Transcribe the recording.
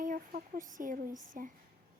Фокусируйся.